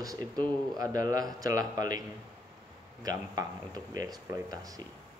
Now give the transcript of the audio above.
Itu adalah celah paling gampang untuk dieksploitasi.